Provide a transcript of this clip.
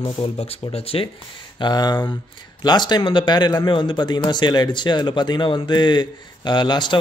Thermocol box போட்டாச்சு. Last time வந்த பேர் எல்லாமே வந்து பார்த்திங்கன்னா சேல் ஆகிடுச்சு. அதில் பார்த்தீங்கன்னா வந்து லாஸ்ட்டாக.